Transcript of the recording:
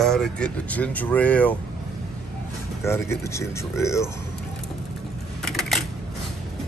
Gotta get the ginger ale. Gotta get the ginger ale.